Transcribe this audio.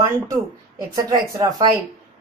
1 2 etcetera etcetera 5.